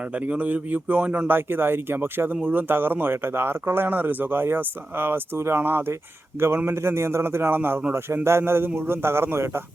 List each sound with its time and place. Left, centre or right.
0.1 s speech: right
1.3 s speech: right
3.8 s speech: right
6.7 s a man's voice: right
7.9 s a man's voice: right